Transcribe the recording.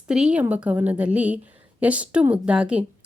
ಸ್ತ್ರೀ ಎಂಬ ಕವನದಲ್ಲಿ ಎಷ್ಟು ಮುದ್ದಾಗಿ.